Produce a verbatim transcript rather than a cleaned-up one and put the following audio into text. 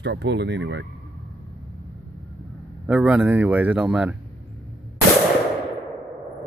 Start pulling anyway. They're running anyways, it don't matter.